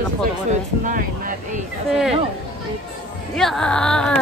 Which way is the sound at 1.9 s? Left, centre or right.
Centre.